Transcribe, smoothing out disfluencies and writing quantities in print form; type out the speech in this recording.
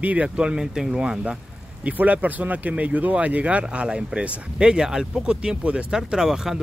Vive actualmente en Luanda y fue la persona que me ayudó a llegar a la empresa. Ella, al poco tiempo de estar trabajando